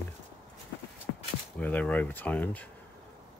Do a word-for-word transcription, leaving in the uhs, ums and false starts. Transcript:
Where they were over tightened.